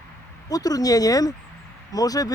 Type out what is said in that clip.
Utrudnieniem może